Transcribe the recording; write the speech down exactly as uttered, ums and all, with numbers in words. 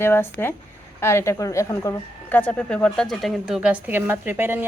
দেওয়া আছে। আর এটা এখন করবো কাঁচা পেঁপে ভর্তা, যেটা কিন্তু গাছ থেকে মাত্রই পায়রা নিয়ে।